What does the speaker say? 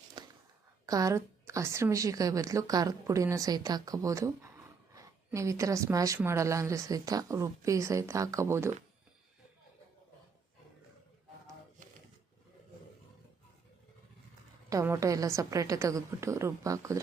ಖಾರದ ಹಸಿರು ಮೆಣಸಿನ್ಕಾಯಿ ಬದಲು ಖಾರದ ಪುಡಿನೂ ಸಹಿತ ಹಾಕ್ಕೋಬೋದು. ನೀವು ಈ ಥರ ಸ್ಮ್ಯಾಶ್ ಮಾಡಲ್ಲ ಅಂದರೆ ಸಹಿತ ರುಬ್ಬಿ ಸಹಿತ ಹಾಕ್ಕೋಬೋದು. ಟೊಮೊಟೊ ಎಲ್ಲ ಸಪ್ರೇಟಾಗಿ ತೆಗೆದ್ಬಿಟ್ಟು ರುಬ್ಬ ಹಾಕಿದ್ರೆ.